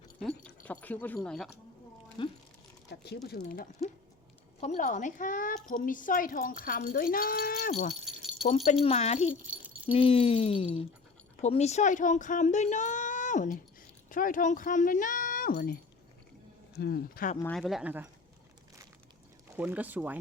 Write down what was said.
หึสักคิ้วไปถึงไหนแล้ว หึ สักคิ้วไปถึงไหนแล้วหึ ผมหล่อไหมครับ ผมมีสร้อยทองคำด้วยนะวะผมเป็นหมาที่ นี่ ผมมีสร้อยทองคำด้วยนะวะนี่ สร้อยทองคำด้วยนะวะนี่คาบไม้ไปแล้วนะคะ ขนก็สวย